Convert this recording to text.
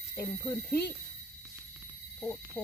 เต็มพื้นที่ โพดโพ